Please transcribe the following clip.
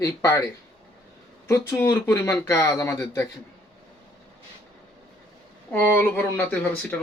এই পাড়ে প্রচুর পরিমাণ কাজ আমাদের দেখেন, অল ওভার ওড়নাতে এভাবে সিটার।